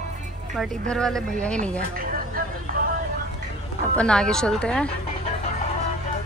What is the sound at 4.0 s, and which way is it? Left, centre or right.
Speech, centre.